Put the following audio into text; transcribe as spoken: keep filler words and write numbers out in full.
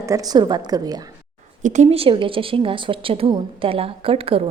तर सुरुवात करूया. इथे मी शेवग्याच्या शेंगा स्वच्छ धुवून त्याला कट करून.